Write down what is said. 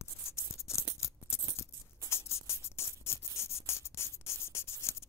(no speech)